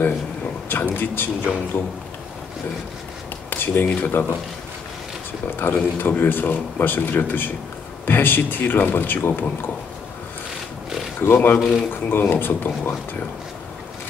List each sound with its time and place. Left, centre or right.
0.7 s speech: left
3.4 s speech: left
5.6 s speech: left
11.3 s speech: left